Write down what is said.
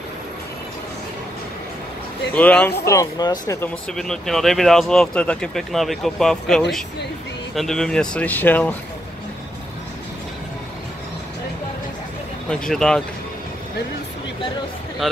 Louis Armstrong, no jasně, to musí být nutně. No David Hasselhoff, to je taky pěkná vykopávka už. Ten kdyby mě slyšel. Takže tak.